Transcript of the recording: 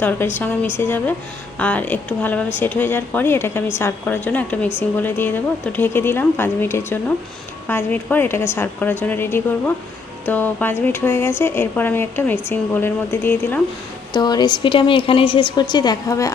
তরকারির সঙ্গে মিশে যাবে। আর একটু ভালোভাবে সেট হয়ে যাওয়ার পরই এটাকে আমি সার্ভ করার জন্য একটা মিক্সিং বলে দিয়ে দেবো। তো ঢেকে দিলাম 5 মিনিটের জন্য। 5 মিনিট পর এটাকে সার্ভ করার জন্য রেডি করব। তো 5 মিনিট হয়ে গেছে, এরপর আমি একটা মিক্সিং বোলের মধ্যে দিয়ে দিলাম। তো রেসিপিটা আমি এখানেই শেষ করছি, দেখা হবে।